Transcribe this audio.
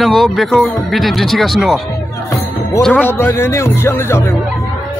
नांगौ बेखौ बिदि दिन्थिगासिनो दङ। गराय दाब्रायनायनि ओंथियानो जादों।